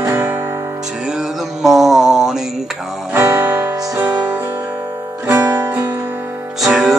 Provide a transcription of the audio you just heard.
Till the morning comes. Till